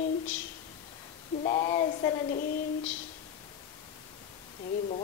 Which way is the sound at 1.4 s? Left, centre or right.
Centre.